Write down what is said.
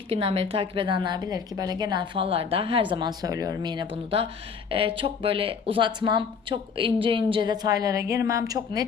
İlk günden beri takip edenler bilir ki böyle genel fallarda her zaman söylüyorum yine bunu da. Çok böyle uzatmam, çok ince ince detaylara girmem, çok net.